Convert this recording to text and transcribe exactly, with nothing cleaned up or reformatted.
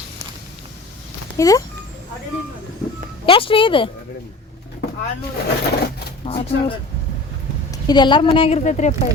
ಇದು ಎಷ್ಟು ರೀ ಇದು? ಆರ್ನೂರು. ಇದು ಎಲ್ಲಾರ ಮನ್ಯಾಗ ಇರ್ತೈತ್ರಿ ಅಪ್ಪ.